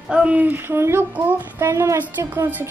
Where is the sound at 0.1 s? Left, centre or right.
Centre; by 2.0 s right.